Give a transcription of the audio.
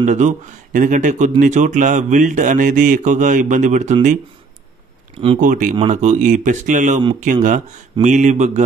ఉండదు. ఎందుకంటే కొన్ని చోట్ల విల్ట్ అనేది ఎక్కువగా ఇబ్బంది పెడుతుంది. ఇంకొకటి మనకు ఈ పెస్ట్లలో ముఖ్యంగా మీలీబగ్.